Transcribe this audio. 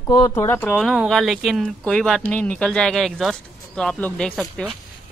को थोड़ा प्रॉब्लम होगा लेकिन कोई बात नहीं, निकल जाएगा एग्जॉस्ट। तो आप लोग देख सकते हो।